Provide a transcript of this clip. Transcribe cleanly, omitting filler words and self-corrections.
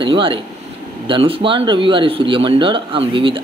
શનિવારે ધનુષબાણ, રવિવારે સૂર્યમંડળ, આમ વિવિધ.